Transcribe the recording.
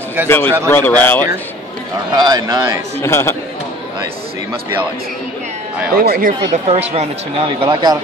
Billy's brother, Alex. Here? All right, nice. Nice. So you must be Alex. Hi, Alex. They weren't here for the first round of Toonami, but I got